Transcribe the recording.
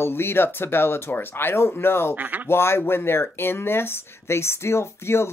Lead up to Bellators. I don't know why when they're in this, they still feel